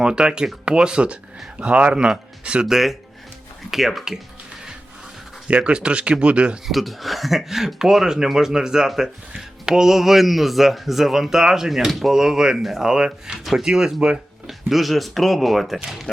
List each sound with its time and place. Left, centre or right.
0.0 s speech: centre
5.5 s speech: centre
6.7 s speech: centre